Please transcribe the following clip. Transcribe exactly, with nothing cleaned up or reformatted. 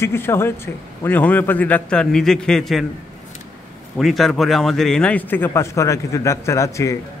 চিকিৎসা হয়েছে। উনি হোমিওপ্যাথি ডাক্তার নিজে খেয়েছেন উনি। তারপরে আমাদের এনআইএস থেকে পাশ করা কিছু ডাক্তার আছে।